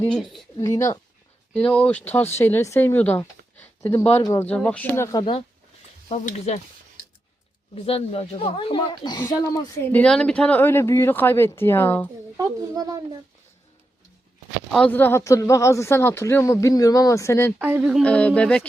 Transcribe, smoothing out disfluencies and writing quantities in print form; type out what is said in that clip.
Lina o tarz şeyleri sevmiyor da. Dedim Barbie alacağım. Bak şu ne kadar. Bak bu güzel. Güzel mi acaba? Ama güzel ama sevmiyorum. Lina'nın bir tane öyle büyüğünü kaybetti ya. Evet. Bak bundan annem. Azra hatır, bak Azra sen hatırlıyor mu bilmiyorum ama senin Ay bir gün bebek.